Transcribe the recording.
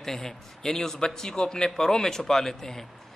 हैं, यानी उस बच्ची को अपने परों में छुपा लेते हैं।